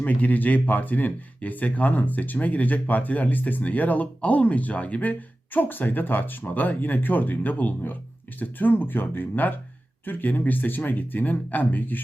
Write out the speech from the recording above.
Gireceği partinin YSK'nın seçime girecek partiler listesinde yer alıp almayacağı gibi çok sayıda tartışmada yine kör düğümde bulunuyor. İşte tüm bu kör düğümler Türkiye'nin bir seçime gittiğinin en büyük